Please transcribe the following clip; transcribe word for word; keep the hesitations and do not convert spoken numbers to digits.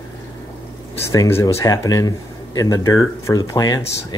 Things that was happening in the dirt for the plants.